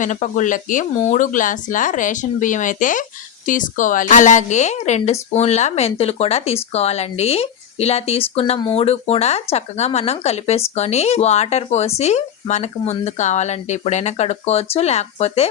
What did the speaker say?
మినపగుళ్ళకి 3 గ్లాసుల రేషన్ బియ్యం అయితే తీసుకోవాలి. అలాగే 2 స్పూన్ల మెంతులు కూడా తీసుకోవాలండి. ఇలా తీసుకున్న 3 కూడా చక్కగా మనం కలిపేసుకొని వాటర్ పోసి మనకు ముందు కావాలంటే ఎప్పుడైనా కడుక్కోవచ్చు, లేకపోతే.